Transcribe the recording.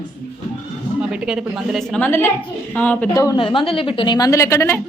మా బిట్టుకైతే ఇప్పుడు మందులు వేస్తున్నా. మందులే పెద్దగా ఉన్నది. మందులు బిట్టు, నీ మందులు ఎక్కడున్నాయి?